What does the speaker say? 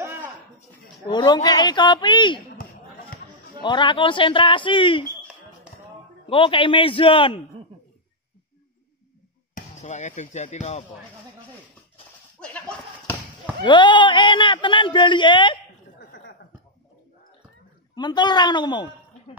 Urung kei kopi. Ora konsentrasi. Engko kei mezon. Sewak Kedung Jati napa? Yo, enak tenan balike. Mentul ora ngono mau.